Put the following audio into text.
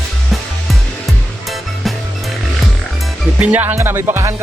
May pinyahan ka na, may bakahan ka.